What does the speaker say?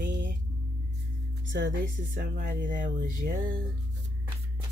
So this is somebody that was young.